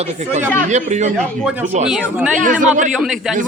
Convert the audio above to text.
Таке кажете, є прийомні дні. Будь ласка. Ні, в неї нема прийомних днів.